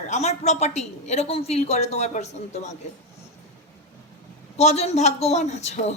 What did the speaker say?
আমার প্রপার্টি, এরকম ফিল করে তোমার পার্সন তোমাকে। কজন ভাগ্যবান আছো?